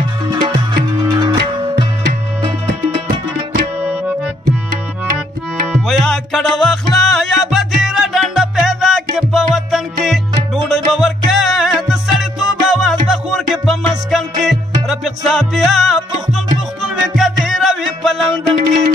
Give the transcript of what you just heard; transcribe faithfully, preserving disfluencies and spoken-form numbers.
ویا کډه واخله یا به ډېره ډنډه پیدا کې په وطن کې، ډوډۍ به ورکې د سړیتوب اواز به خور کې په مسکن کې، رفیق صاحب یا پښتون پښتون وي که دېره وي په لندن کې.